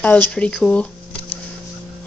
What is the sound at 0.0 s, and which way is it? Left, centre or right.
Speech, centre.